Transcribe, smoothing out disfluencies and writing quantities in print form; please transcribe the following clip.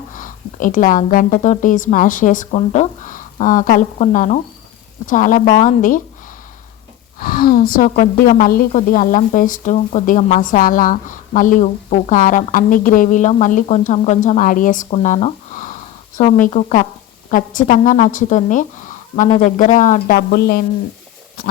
ఇట్లా గంటతోటి స్మాష్ చేసుకుంటూ కలుపుకున్నాను. చాలా బాగుంది. సో కొద్దిగా మళ్ళీ కొద్దిగా అల్లం పేస్టు, కొద్దిగా మసాలా, మళ్ళీ ఉప్పు, కారం అన్ని గ్రేవీలో మళ్ళీ కొంచెం కొంచెం యాడ్ చేసుకున్నాను. సో మీకు ఖచ్చితంగా నచ్చుతుంది. మన దగ్గర డబ్బులు లేని.